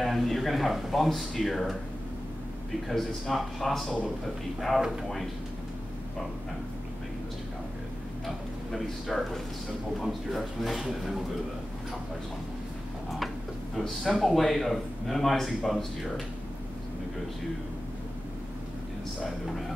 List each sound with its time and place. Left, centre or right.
0.0 s a man's voice: centre
2.9 s a man's voice: centre
8.7 s a man's voice: centre
13.7 s a man's voice: centre